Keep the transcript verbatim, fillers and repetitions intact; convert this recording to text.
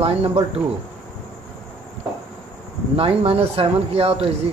Line number two, nine minus seven किया तो easy.